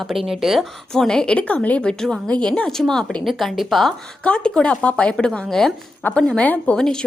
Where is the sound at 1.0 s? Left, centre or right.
Centre.